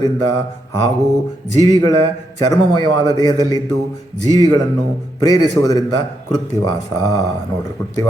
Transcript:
ಹಾಗೂ ಜೀವಿಗಳ ಚರ್ಮಮಯವಾದ ದೇಹದಲ್ಲಿದ್ದು ಜೀವಿಗಳನ್ನು ಪ್ರೇರಿಸುವುದರಿಂದ ಕೃತ್ತಿವಾಸ. ನೋಡ್ರಿ, ಕೃತ್ತಿವಾಸ.